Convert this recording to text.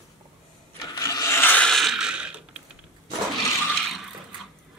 (no speech)